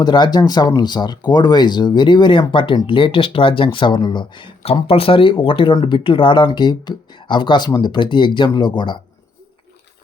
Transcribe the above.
రాజ్యాంగ సవరణలు sir, code wise very very important. Latest రాజ్యాంగ సవరణలు కంపల్సరీ 1-2 బిట్లు రావడానికి అవకాశం ఉంది ప్రతి ఎగ్జామ్లో కూడా.